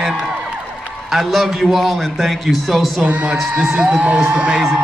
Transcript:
And I love you all and thank you so, so much. This is the most amazing.